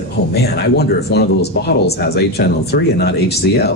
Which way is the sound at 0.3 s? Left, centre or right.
Left.